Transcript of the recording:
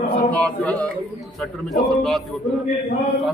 सरकार जो है, सेंटर में जो सरकार थी वो।